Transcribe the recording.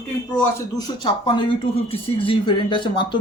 15 pro আছে, 256 GB, 256 GB variant আছে, মাত্র।